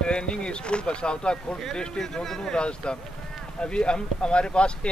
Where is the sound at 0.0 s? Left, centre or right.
Left.